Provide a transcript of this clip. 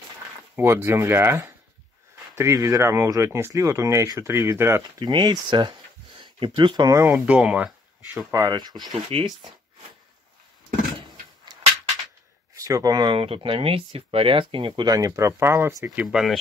Вот земля. 3 ведра мы уже отнесли. Вот у меня еще 3 ведра тут имеется. И плюс, по-моему, дома еще парочку штук есть. Все, по-моему, тут на месте, в порядке, никуда не пропало. Всякие баночки.